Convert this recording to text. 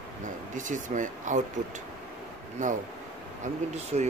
Now this is my output. Now I'm going to show you.